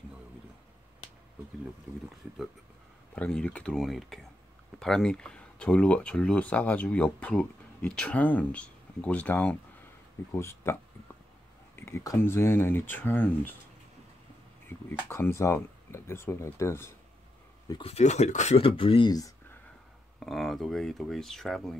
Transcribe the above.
여기도 여기도 여기도 여기도 바람이 이렇게 들어오네. 이렇게 바람이 절로 절로 쏴가지고 옆으로 it turns, it goes down, it goes down, it comes in and it turns, it comes out like this way, like this. You could feel the breeze, the way it's traveling.